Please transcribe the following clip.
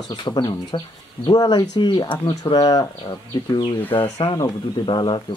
अस्वस्थ पनि हुनुहुन्छ। बुवालाई चाहिँ आफ्नो छोरा बित्यो, एउटा सानो दुधे बालक।